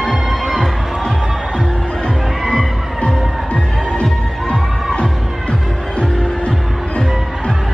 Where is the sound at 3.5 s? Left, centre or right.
Left.